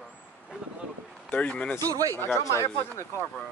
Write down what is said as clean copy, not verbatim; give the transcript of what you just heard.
You look a little bit. 30 minutes. Dude, wait. I dropped my AirPods in the car, bro.